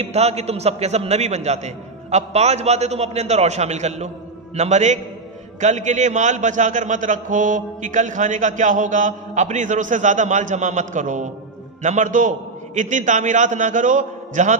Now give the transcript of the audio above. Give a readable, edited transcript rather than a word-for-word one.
था कि तुम सबके सब नबी बन जाते हैं। अब 5 बातें तुम अपने अंदर और शामिल कर लो। नंबर 1, कल के लिए माल बचाकर मत रखो कि कल खाने का क्या होगा, अपनी जरूरत से ज्यादा माल जमा मत करो। नंबर 2, इतनी तामीरात ना करो जहां।